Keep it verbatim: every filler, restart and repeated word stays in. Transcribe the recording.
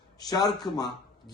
Şarkıma.